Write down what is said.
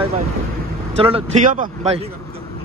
Bye. चलो ठीक है पापा, बाय।